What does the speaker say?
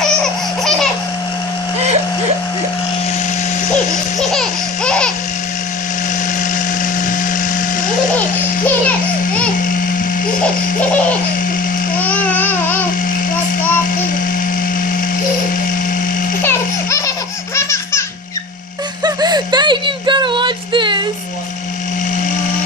Babe, you've got to watch this.